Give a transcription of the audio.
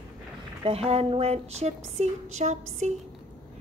The hen went chipsy chopsy.